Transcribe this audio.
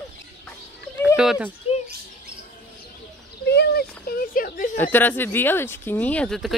Кто там? Белочки, не все убежали. Это разве белочки? Нет, это